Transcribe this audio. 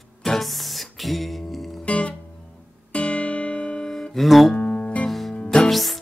Тоски. Ну, да.